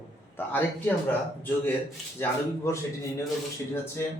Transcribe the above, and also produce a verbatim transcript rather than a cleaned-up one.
তা আরেকটি আমরা যৌগের যে আণবিক ভর সেটি নির্ণয় করবো, সেটি হচ্ছে।